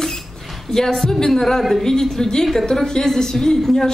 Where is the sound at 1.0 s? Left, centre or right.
Centre.